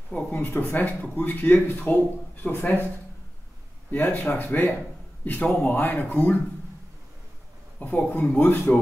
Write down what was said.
For at kunne stå fast på Guds kirkes tro, stå fast i alt slags vejr, i storm og regn og kulde, og for at kunne modstå.